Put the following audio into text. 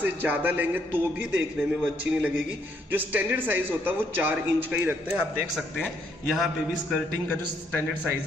से ज़्यादा लेंगे तो भी देखने में वो अच्छी नहीं लगेगी। जो स्टैंडर्ड साइज होता है वो 4 इंच का ही रखते हैं। आप देख सकते हैं यहाँ पे भी स्कर्टिंग का जो स्टैंडर्ड साइज।